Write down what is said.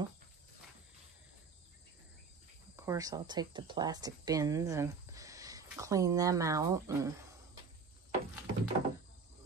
Of course, I'll take the plastic bins and clean them out and